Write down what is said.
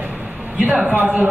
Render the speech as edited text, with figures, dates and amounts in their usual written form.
一旦发生。